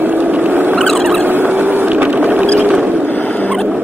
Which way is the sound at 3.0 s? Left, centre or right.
Left.